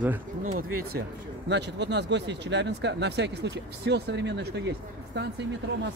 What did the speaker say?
Ну вот видите. Значит, вот у нас гости из Челябинска. На всякий случай, все современное, что есть. Станции метро.